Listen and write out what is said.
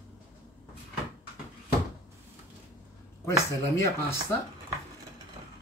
Questa è la mia pasta.